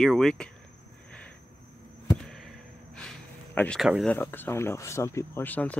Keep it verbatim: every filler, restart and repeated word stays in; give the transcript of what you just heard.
Earwig. I just covered that up because I don't know if some people are sensitive.